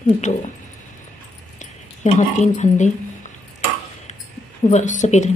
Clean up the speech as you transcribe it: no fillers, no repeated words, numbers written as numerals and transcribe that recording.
2, यहाँ 3 फंदे सफ़ेद रंग।